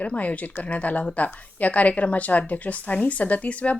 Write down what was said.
आयोजित करण्यात आला होता. या कार्यक्रमाच्या अध्यक्षस्थानी 37व्या.